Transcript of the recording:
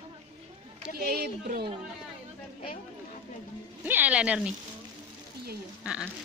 Ki eyebrow. Ini eyeliner nih. Iya. Ah.